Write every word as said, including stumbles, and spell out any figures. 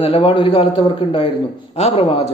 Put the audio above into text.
നിലപാട് ഒരു കാലത്ത് അവർക്കുണ്ടായിരുന്നു. ആ പ്രവാചകൻ.